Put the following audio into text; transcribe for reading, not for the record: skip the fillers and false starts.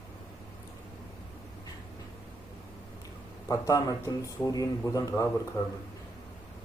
10ஆம் இடத்தில் சூரியன், புதன், ராகு இருக்கிறார்கள்.